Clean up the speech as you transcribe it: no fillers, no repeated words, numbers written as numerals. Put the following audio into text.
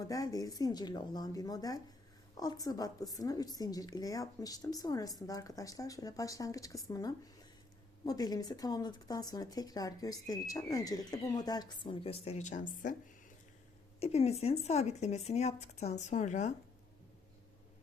Model değil, zincirli olan bir model. Alt tığ battısını 3 zincir ile yapmıştım. Sonrasında arkadaşlar şöyle başlangıç kısmını modelimizi tamamladıktan sonra tekrar göstereceğim. Öncelikle bu model kısmını göstereceğim size. İpimizin sabitlemesini yaptıktan sonra.